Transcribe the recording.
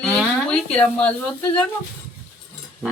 ওই কিরম মাছ বলতে জানো?